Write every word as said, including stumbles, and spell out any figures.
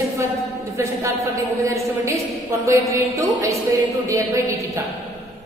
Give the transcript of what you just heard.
For deflection torque for the moving instrument is one by two into I square into D L by d theta.